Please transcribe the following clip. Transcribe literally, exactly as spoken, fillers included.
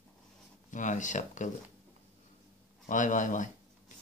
Vay şapkalı. Vay vay vay.